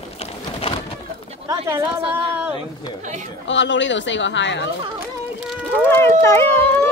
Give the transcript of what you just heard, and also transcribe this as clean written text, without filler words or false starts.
多謝撈撈。 Thank you，thank you。我阿撈呢度 say 個 hi 啊，好靚仔啊！